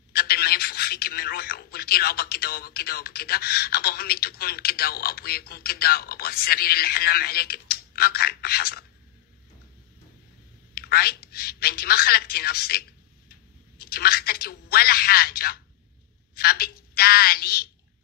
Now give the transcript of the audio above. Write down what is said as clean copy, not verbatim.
قبل ما ينفخ فيك من روحه وقلتي له أبغى كده وأبغى كده وأبغى كده، أبغى أمي تكون كده وأبوي يكون كده وأبغى السرير اللي حنام عليه كده، ما كان، ما حصل، right؟ فانت ما خلقتي نفسك، انت ما اخترتي ولا حاجة، فبالتالي.